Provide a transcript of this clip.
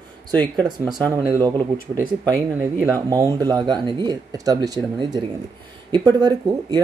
So ఇక్కడ శ్మశానం అనేది లోపల పూడ్చిపెట్టేసి పైన అనేది ఇలా మౌండ్ లాగా అనేది ఎస్టాబ్లిష్ చేయడం అనేది జరిగింది. ఇప్పటి వరకు.